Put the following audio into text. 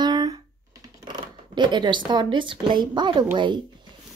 This is the store display, by the way.